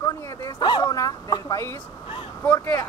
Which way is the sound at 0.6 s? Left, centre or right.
Left.